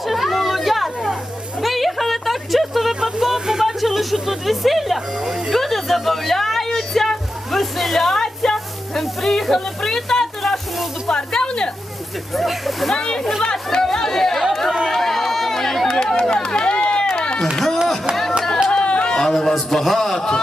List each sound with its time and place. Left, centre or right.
0.0 s chatter: centre
1.6 s a sound: centre
4.9 s speech: centre
5.5 s a sound: centre
11.1 s snake: left
12.3 s a man's voice: centre
12.9 s speech: centre
13.8 s chatter: centre
14.9 s run: centre
15.9 s run: left
18.1 s music: centre
18.7 s a sound: left
19.3 s a man's voice: centre
20.1 s speech: centre